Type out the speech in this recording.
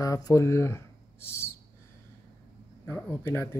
Full open natin.